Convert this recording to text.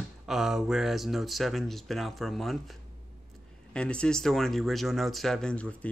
Whereas the Note 7 just been out for a month. And this is still one of the original Note 7s with the